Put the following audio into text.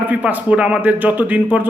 Passport আমাদের যতদিন পর্যন্ত।